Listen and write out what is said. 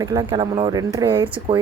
மணிக்கெல்லாம் கிளம்பணும். 2:30 ஆயிடுச்சு. கோயில்.